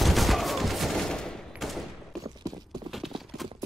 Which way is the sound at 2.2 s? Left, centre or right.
Right.